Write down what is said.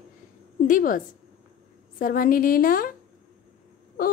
दिवस. सर्वांनी लिहिलं?